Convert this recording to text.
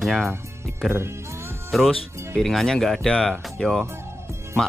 Tiger. Terus piringannya nggak ada, yo. Mak.